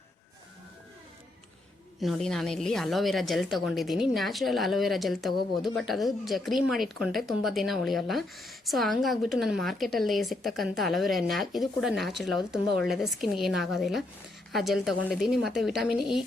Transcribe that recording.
ನೋಡಿ, ನಾನಿಲ್ಲಿ aloe vera gel ತೊಗೊಂಡಿದ್ದೀನಿ. Natural aloe vera gel ತೊಗೋಬೋದು, ಬಟ್ ಅದು ಕ್ರೀಮ್ ಮಾಡಿ ಇಟ್ಕೊಂಡ್ರೆ ತುಂಬ ದಿನ ಉಳಿಯೋಲ್ಲ. ಸೊ ಹಂಗಾಗ್ಬಿಟ್ಟು ನಾನು ಮಾರ್ಕೆಟಲ್ಲಿ ಸಿಗ್ತಕ್ಕಂಥ ಅಲೋವೆರಾ, ಇದು ಕೂಡ ನ್ಯಾಚುರಲ್, ಹೌದು, ತುಂಬ ಒಳ್ಳೆಯದು, ಸ್ಕಿನ್ಗೆ ಏನಾಗೋದಿಲ್ಲ. ಆ ಜೆಲ್ ತೊಗೊಂಡಿದ್ದೀನಿ. ಮತ್ತು ವಿಟಮಿನ್ ಇ.